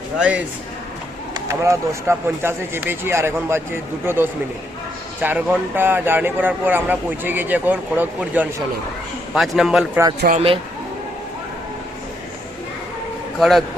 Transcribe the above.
Guys, আমরা 10টা 50-এ চেপেছি আর এখন বাজছে 2টো 10 মিনিট। 4 ঘন্টা জার্নি করার পর আমরা পৌঁছে গেছি এখন খড়গপুর জংশনে, 5 নম্বর প্ল্যাটফর্মে খড়গপুর।